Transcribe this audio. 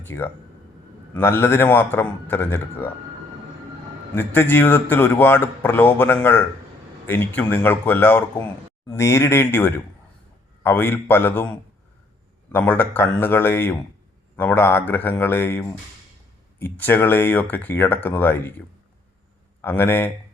നല്ലതിനെ മാത്രം തിരഞ്ഞെടുക്കുക. നിത്യജീവിതത്തിൽ ഒരുപാട് പ്രലോഭനങ്ങൾ എനിക്കും നിങ്ങൾക്കും എല്ലാവർക്കും നേരിടേണ്ടി വരും. അവയിൽ പലതും നമ്മളുടെ കണ്ണുകളെയും നമ്മുടെ ആഗ്രഹങ്ങളെയും ഇച്ഛകളെയും ഒക്കെ കീഴടക്കുന്നതായിരിക്കും. അങ്ങനെ.